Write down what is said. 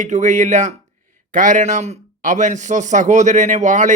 ക്കുകയില്ല. കാരണം അവൻ സ്വസഹോദരനെ.